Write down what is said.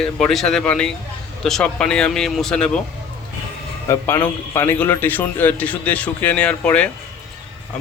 বডির সাথে পানি, তো সব পানি আমি মুছে নেব। পানিগুলো টিস্যু দিয়ে শুকিয়ে নেওয়ার পরে।